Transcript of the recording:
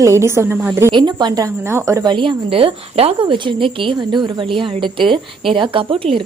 Lady சொன்ன மாதிரி என்ன பண்றாங்கன்னா ஒரு வழியா வந்து ராகவ் வச்சிருந்த கீ வந்து ஒரு வழியா எடுத்து நேராக கபோர்ட்ல.